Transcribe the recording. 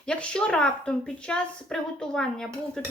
Якщо раптом під час приготування будуть